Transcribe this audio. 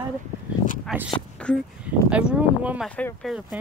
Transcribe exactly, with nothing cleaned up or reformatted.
I screwed, I ruined one of my favorite pairs of pants.